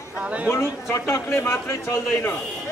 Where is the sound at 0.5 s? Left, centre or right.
Left.